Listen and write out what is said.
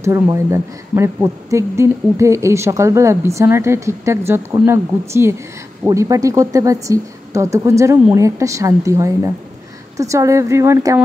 ময়দান। মানে প্রত্যেক দিন উঠে এই সকালবেলা বিছানাটা ঠিকঠাক যতক্ষণ না গুছিয়ে পরিপাটি করতে পারছি ততক্ষণ যেন মনে একটা শান্তি হয় না। তো চলো এভরিওয়ান, কেমন।